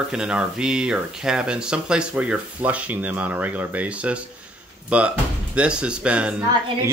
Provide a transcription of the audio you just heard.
In an RV or a cabin, someplace where you're flushing them on a regular basis. But this has been.